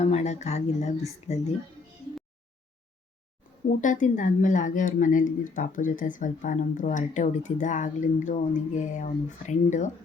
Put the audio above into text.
ಮಾಡೋಕ್ಕಾಗಿಲ್ಲ ಬಿಸಿಲಲ್ಲಿ. ಊಟ ತಿಂದಾದ್ಮೇಲೆ ಹಾಗೆ ಅವ್ರ ಮನೇಲಿ ಇದ್ದಿದ್ದ ಪಾಪು ಜೊತೆ ಸ್ವಲ್ಪ ನಮ್ಮಬ್ರು ಹರಟೆ ಹೊಡಿತಿದ್ದ. ಆಗ್ಲಿಂದಲೂ ಅವನಿಗೆ ಅವನ ಫ್ರೆಂಡು.